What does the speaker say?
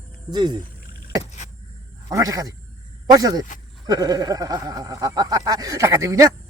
জি জি। আমার টাকা দে, পয়সা দে। টাকা দিবি না?